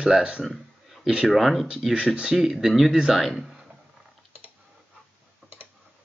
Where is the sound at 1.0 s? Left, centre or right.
Centre.